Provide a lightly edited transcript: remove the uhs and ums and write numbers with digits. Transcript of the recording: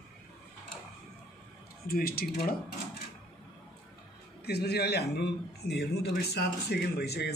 जोयस्टिकबाट। त्यसपछि अहिले हाम्रो हेर्नु तपाईँ 7 सेकेन्ड भइसकेको।